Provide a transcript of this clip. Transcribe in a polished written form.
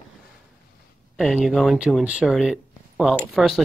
And you're going to insert it. Well, first